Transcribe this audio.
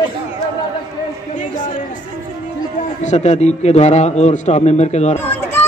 सत्यदीप के द्वारा और स्टाफ मेंबर के द्वारा।